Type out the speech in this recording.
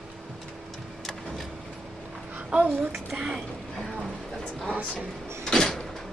Oh, look at that. Wow, that's awesome.